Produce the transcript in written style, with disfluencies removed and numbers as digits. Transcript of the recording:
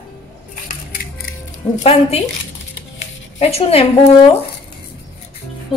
Mi panty. He hecho un embudo.